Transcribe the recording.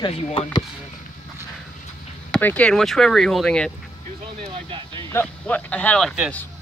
Because you won. Wait, Caden, which way were you holding it? He was holding it like that. There you go. No, what? I had it like this.